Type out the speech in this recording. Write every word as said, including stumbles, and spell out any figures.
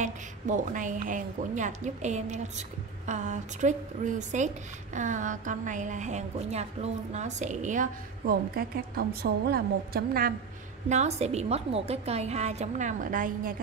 Bộ này hàng của Nhật giúp em nha, uh, Strict Real Set. Uh, con này là hàng của Nhật luôn, nó sẽ gồm các các thông số là một chấm năm, nó sẽ bị mất một cái cây hai chấm năm ở đây nha.